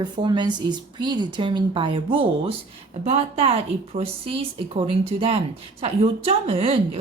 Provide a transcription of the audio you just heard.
Performance is predetermined by rules, but that it proceeds according to them. 자, 요점은.